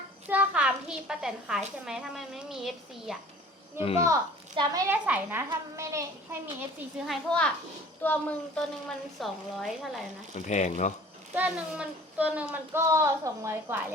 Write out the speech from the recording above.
เสื้อคามที่ป้าแตนขายใช่ไหมถ้ามันไม่มี FC อ่ะนิวก็จะไม่ได้ใส่นะ ถ้าไม่ได้ให้มี FC ซื้อให้เพราะว่าตัวมึงตัวหนึ่งมัน200เท่าไหร่นะ มันแพงเนาะ ตัวหนึ่งมันก็200กว่า